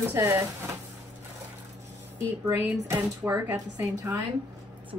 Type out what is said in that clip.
To eat brains and twerk at the same time. It's a